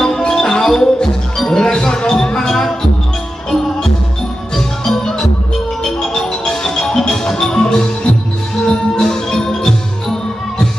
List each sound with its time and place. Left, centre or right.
0.2 s music: centre
2.5 s music: centre
4.5 s music: centre
6.4 s music: centre